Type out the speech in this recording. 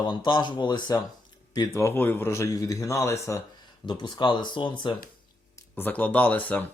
Завантажувалися, під вагою врожаю відгиналися, допускали сонце, закладалися.